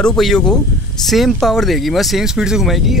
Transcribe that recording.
चारों पहियों को सेम पावर देगी, मतलब सेम स्पीड से घुमाएगी।